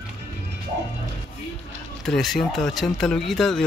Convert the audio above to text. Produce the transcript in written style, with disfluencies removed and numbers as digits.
380 luquitas de